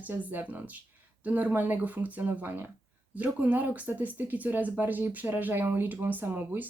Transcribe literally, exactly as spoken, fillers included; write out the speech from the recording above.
Z zewnątrz, do normalnego funkcjonowania. Z roku na rok statystyki coraz bardziej przerażają liczbą samobójstw.